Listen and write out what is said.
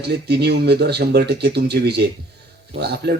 तिन्ही उमेदवार 100% तुमचे विजय. आपल्या.